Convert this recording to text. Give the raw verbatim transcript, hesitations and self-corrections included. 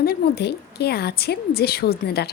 আপনাদের মধ্যে কে আছেন যে সজনে ডাঁটা?